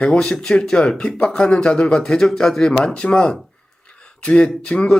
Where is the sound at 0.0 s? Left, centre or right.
Centre.